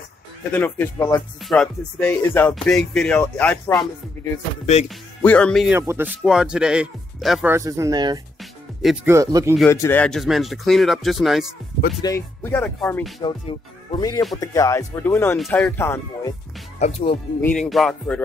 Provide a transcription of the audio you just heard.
Hit the notification bell, like, subscribe, because today is our big video. I promise we'll be doing something big. We are meeting up with the squad today. The FRS is in there. It's good, looking good today. I just managed to clean it up just nice. But today, we got a car meet to go to. We're meeting up with the guys. We're doing an entire convoy up to a meeting Rockford.